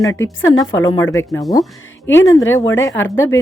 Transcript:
ಟಿಪ್ಸನ್ನು follow ಮಾಡ್ಬೇಕು ನಾವು. ಏನಂದರೆ ವಡೆ ಅರ್ಧ.